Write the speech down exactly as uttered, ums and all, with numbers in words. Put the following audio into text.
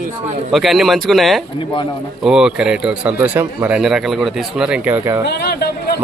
Okay, అన్ని మంచిగున్నాయా? అన్ని బాగున్నావు. Okay, right, okay, సంతోషం. మరి అన్ని రకాలు కూడా తీసుకున్నారు. ఇంకా ఒక.